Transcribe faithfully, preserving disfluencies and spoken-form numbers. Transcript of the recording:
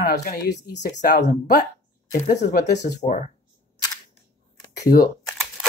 I was gonna use E six thousand, but if this is what this is for, cool.